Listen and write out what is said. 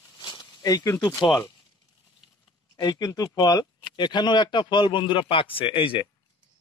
এই কিন্তু ফল, এই কিন্তু ফল, এখানেও একটা ফল বন্ধুরা পাকছে, এই যে।